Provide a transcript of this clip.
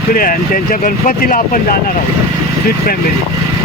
इकडे आहे आणि त्यांच्या गणपतीला आपण जाणार आहोत, स्वीट फॅमिली.